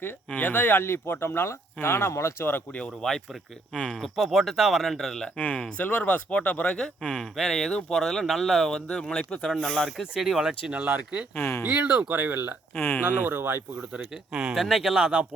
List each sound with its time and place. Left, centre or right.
0.3 s speech: left
3.0 s speech: centre
4.0 s speech: centre
5.4 s speech: left
6.7 s speech: centre
8.9 s speech: centre
9.1 s speech: centre
10.2 s speech: centre
10.7 s speech: right
11.3 s speech: left
11.6 s speech: right
13.9 s speech: centre
14.5 s speech: centre
14.9 s speech: centre